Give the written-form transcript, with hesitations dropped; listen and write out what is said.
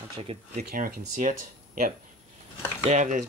Looks like the camera can see it. Yep. They have this.